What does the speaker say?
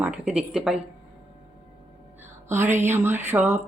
মাটাকে দেখতে পাই। আর এই আমার সব।